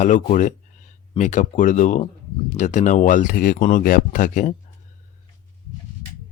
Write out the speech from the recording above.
ভালো করে মেকআপ করে দেবো, যাতে না ওয়াল থেকে কোনো গ্যাপ থাকে।